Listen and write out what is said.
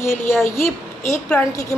ये लिया। ये एक प्लांट की कीमत।